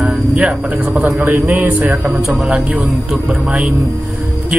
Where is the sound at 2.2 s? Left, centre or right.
Centre.